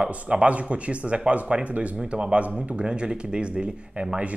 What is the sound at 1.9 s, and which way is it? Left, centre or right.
Speech, right.